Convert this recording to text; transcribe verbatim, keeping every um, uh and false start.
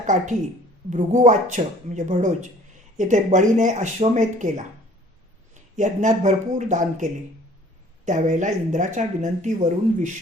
काठी भृगुवाच्छ म्हणजे भडोच येथे बळीने अश्वमेध केला. यज्ञात भरपूर दान केले. त्यावेळेला इंद्राच्या विनंतीवरून विष्णू.